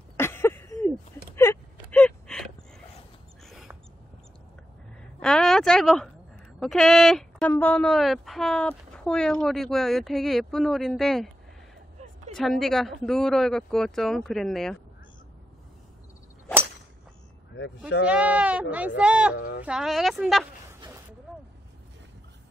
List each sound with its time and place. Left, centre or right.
0.2 s a sound: centre
5.2 s speech: centre
12.4 s speech: centre
18.0 s speech: centre
19.3 s speech: left
19.6 s speech: centre